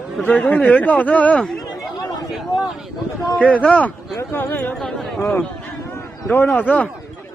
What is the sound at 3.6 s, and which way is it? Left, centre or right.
Speech, centre.